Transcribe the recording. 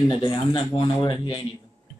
Today. I'm not going nowhere. He ain't either.